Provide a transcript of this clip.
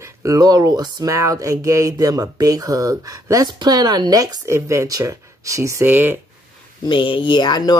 Laurel smiled and gave them a big hug. Let's plan our next adventure, she said. Man, yeah, I know.